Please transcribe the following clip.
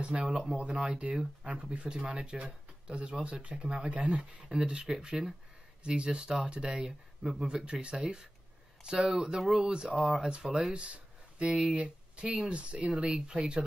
Know a lot more than I do, and probably Footy Manager does as well, so check him out again in the description, because he's just started a Milburn Victory save. So the rules are as follows. The teams in the league play each other.